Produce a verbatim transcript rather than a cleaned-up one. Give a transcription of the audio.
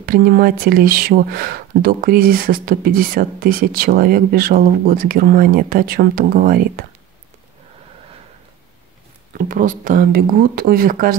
Предприниматели еще до кризиса сто пятьдесят тысяч человек бежало в год с Германии. Это о чем-то говорит. Просто бегут. У них каждый